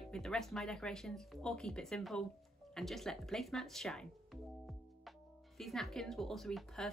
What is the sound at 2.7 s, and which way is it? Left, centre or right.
Music, centre.